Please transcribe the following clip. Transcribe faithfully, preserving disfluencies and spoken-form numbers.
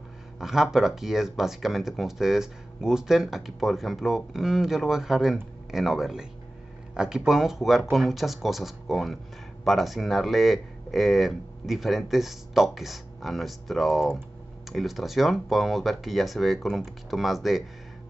Ajá, pero aquí es básicamente como ustedes gusten. Aquí, por ejemplo, mmm, yo lo voy a dejar en, en overlay. Aquí podemos jugar con muchas cosas con, para asignarle eh, diferentes toques a nuestra ilustración. Podemos ver que ya se ve con un poquito más de,